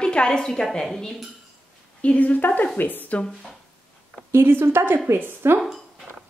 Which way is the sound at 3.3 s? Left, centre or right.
Centre.